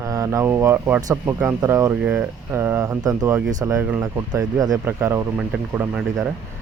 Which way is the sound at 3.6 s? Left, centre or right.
Right.